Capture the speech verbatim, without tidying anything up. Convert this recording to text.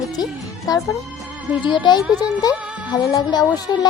তারপরে ভিডিওটা এই পর্যন্ত। ভালো লাগলে অবশ্যই।